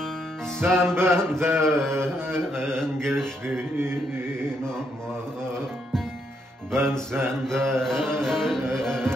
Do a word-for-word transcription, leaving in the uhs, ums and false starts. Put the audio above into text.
Sen benden geçtin ama ben senden.